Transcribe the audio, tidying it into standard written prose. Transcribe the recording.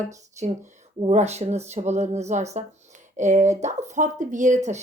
için uğraşlarınız, çabalarınız varsa daha farklı bir yere taşı.